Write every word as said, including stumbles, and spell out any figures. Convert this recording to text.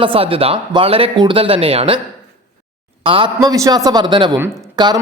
സാധ്യത വളരെ കൂടുതൽ തന്നെയാണ്. ആത്മവിശ്വാസ വർധനവും കർമ്മ.